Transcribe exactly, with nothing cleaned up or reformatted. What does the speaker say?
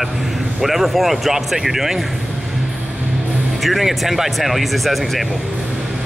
Whatever form of drop set you're doing, if you're doing a ten by ten, I'll use this as an example.